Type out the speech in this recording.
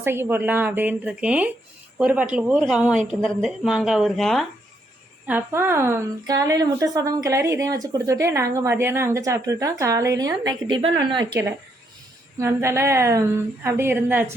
தோசைக்கு போடலாம் அப்படின்ட்டு இருக்கேன். ஒரு பாட்டில் ஊறுகாவும் வாங்கிட்டு வந்துருந்து, மாங்காய் ஊறுகாய். அப்போ காலையில் முட்டை சாதமும் கிளறி இதையும் வச்சு கொடுத்துட்டே நாங்கள் மதியானம் அங்கே சாப்பிட்டுக்கிட்டோம். காலையிலையும் இன்றைக்கி டிஃபன் ஒன்றும் வைக்கலை, அந்தால அப்படியே இருந்தாச்சு.